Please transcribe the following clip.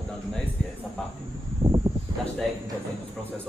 Né, essa parte das técnicas e dos processos.